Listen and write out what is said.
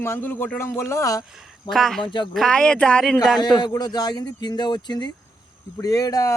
మందులు కొట్టడం వల్ల మనకు మంచిగా growth కాయ జారిందంటూ. కాయ కూడా జాగింది, పిందె వచ్చింది. ఇప్పుడు ఏడ.